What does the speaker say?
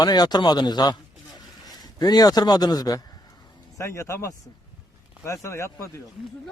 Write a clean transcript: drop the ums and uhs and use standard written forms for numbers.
Bana yatırmadınız ha. Beni yatırmadınız be. Sen yatamazsın. Ben sana yatma diyorum.